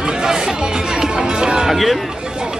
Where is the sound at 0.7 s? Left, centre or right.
Right.